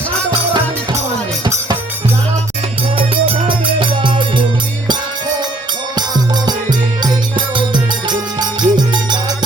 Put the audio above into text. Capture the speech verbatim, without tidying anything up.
সাত অপরাধীর ক্ষমা নেই। যারা সর্বধামে যায়। মাখন ক্ষমা করে এই নারদের ভুলি।